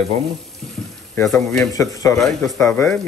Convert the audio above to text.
Ja zamówiłem przedwczoraj dostawę.